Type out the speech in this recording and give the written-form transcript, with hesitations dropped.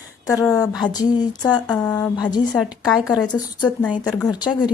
तर भाजीसाठी काय करायचं सुचत नाही, तर घरच्या घरी.